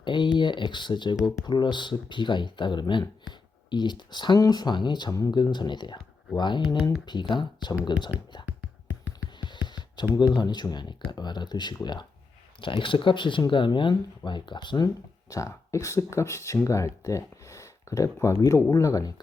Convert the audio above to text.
A의 x제곱 플러스 b가 있다 그러면 이 상수항이 점근선이 돼요. Y는 b가 점근선입니다. 점근선이 중요하니까 알아두시고요. 자, x값이 증가하면 y값은, 자, x값이 증가할 때 그래프가 위로 올라가니까.